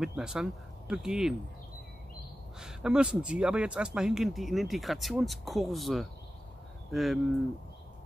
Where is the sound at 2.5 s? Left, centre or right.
Centre.